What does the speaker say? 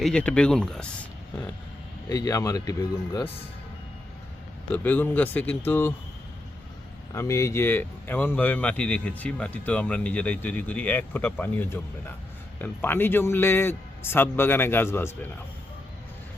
এই যে একটা বেগুন গাছ, হ্যাঁ, এই যে আমার একটি বেগুন গাছ। তো বেগুন গাছে কিন্তু আমি এই যে এমনভাবে মাটি রেখেছি, মাটি তো আমরা নিজেরাই তৈরি করি, এক ফোঁটা পানিও জমবে না, কারণ পানি জমলে ছাদ বাগানে গাছ বাঁচবে না।